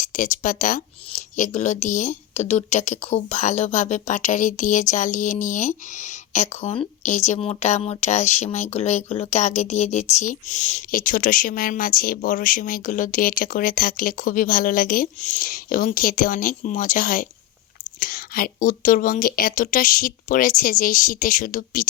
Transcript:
তেজপাতা এগুলো দিয়ে তো দুধটাকে খুব ভালোভাবে পাটারি দিয়ে জ্বালিয়ে নিয়ে এখন এই যে মোটা মোটা সেমাইগুলো এগুলোকে আগে দিয়ে দিচ্ছি। এই ছোট সেমাইয়ের মাঝে বড় সেমাইগুলো দুই একটা করে থাকলে খুবই ভালো লাগে এবং খেতে অনেক মজা হয়। আর উত্তরবঙ্গে এতটা শীত পড়েছে যে এই শীতে শুধু পিঠা।